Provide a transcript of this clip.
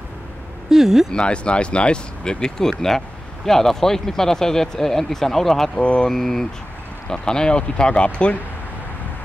Mhm. Nice, nice, nice. Wirklich gut, ne? Ja, da freue ich mich mal, dass er jetzt endlich sein Auto hat und da kann er ja auch die Tage abholen.